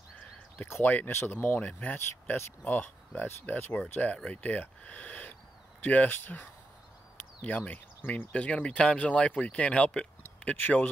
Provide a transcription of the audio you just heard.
The quietness of the morning. That's where it's at right there. Just yummy. I mean, there's going to be times in life where you can't help it. It shows.